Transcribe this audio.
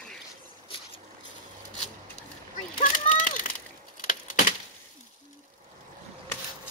Coming, Mom!